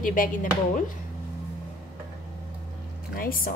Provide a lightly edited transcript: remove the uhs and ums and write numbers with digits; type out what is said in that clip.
It back in the bowl. Nice.